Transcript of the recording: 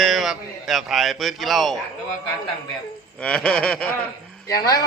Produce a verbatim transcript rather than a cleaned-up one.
มาแอบถ่ายปืนกินเหล้า แต่ว่าการตั้งแบบ อย่างน้อย